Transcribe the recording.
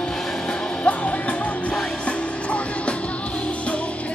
Falling from grace, turning the numbers.